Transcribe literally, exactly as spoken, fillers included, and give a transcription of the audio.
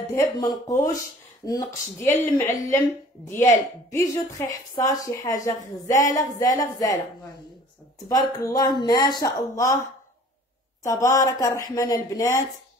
ذهب منقوش، النقش ديال المعلم ديال bijouterie حفصة، شي حاجة غزاله غزاله غزاله، تبارك الله ما شاء الله تبارك الرحمن البنات.